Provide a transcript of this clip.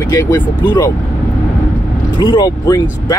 The gateway for Pluto. Pluto brings back.